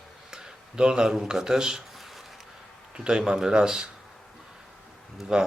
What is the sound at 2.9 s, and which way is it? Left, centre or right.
Speech, centre.